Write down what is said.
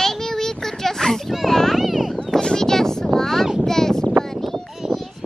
Maybe we could just swap. Could we just swap this bunny?